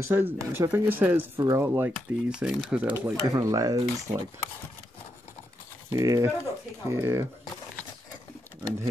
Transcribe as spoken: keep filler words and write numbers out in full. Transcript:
It says, so I think it says throughout like these things, because there's like different letters, like here, here, and here.